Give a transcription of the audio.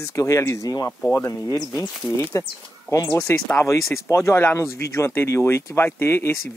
Que eu realizei uma poda nele, bem feita. Como você estava aí, vocês podem olhar nos vídeos anteriores aí que vai ter esse.